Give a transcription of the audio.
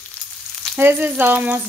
This is almost